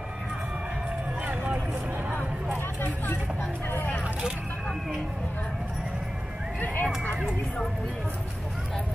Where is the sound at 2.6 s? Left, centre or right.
Left.